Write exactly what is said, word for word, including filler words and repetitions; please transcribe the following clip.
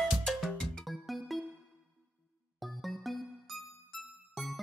(no speech)